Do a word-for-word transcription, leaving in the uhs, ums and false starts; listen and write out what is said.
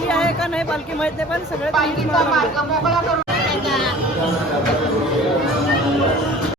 आहे का नाही पालखी माहित नाही, पण सगळे पालखीचा मार्ग मोकळा करून.